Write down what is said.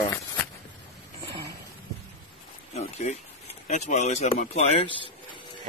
Okay, that's why I always have my pliers.